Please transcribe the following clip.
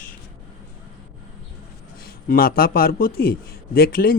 মাতা পার্বতী দেখলেন।